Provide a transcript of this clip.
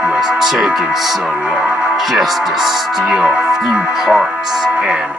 Was taking so long just to steal a few parts and